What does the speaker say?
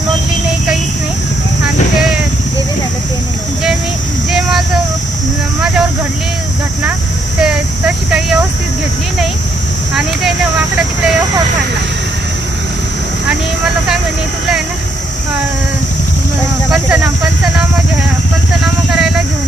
नोंदली नाही, काहीच नाही. आणि ते जे माझ्यावर घडली घटना ते तशी काही व्यवस्थित घेतली नाही आणि त्याने वाकडा तिकडे FIR काढला. आणि मला काय म्हणे, तुला आहे ना पंचनामा करायला घेऊन.